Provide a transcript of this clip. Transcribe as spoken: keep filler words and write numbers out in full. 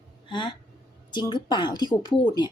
ฮะ จริงหรือเปล่าที่กูพูดเนี่ย